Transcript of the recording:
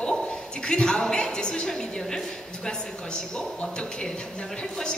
이제 그 다음에 이제 소셜 미디어를 누가 쓸 것이고 어떻게 담당을 할 것이고.